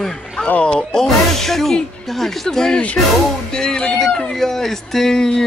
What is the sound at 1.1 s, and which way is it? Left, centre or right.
Speech, centre.